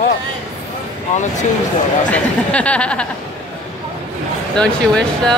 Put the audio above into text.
On a Tuesday. Don't you wish though?